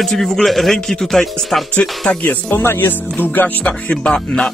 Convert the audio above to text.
Czy mi w ogóle ręki tutaj starczy? Tak jest. Ona jest długaśna chyba na